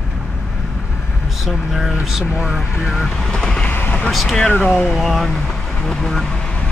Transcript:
There's some there, there's some more up here. They're scattered all along Woodward.